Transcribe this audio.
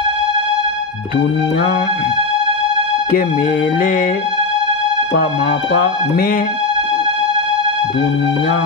दुनिया के मेले पा मापा में, दुनिया।